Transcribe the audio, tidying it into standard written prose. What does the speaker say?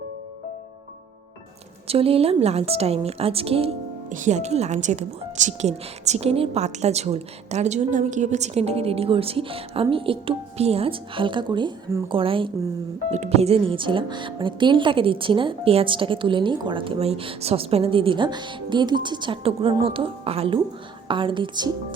চলে এলাম লাঞ্চ টাইমে। আজকে হিয়াকে লাঞ্চে দেবো চিকেনের পাতলা ঝোল। তার জন্য আমি কীভাবে চিকেনটাকে রেডি করছি, আমি একটু পেঁয়াজ হালকা করে কড়াই একটু ভেজে নিয়েছিলাম, মানে তেলটাকে দিচ্ছি না, পেঁয়াজটাকে তুলে নিয়ে কড়াতে মানে সসপ্যানে দিয়ে দিলাম। দিয়ে দিচ্ছি 4 টুকরোর মতো আলু, আর দিচ্ছি।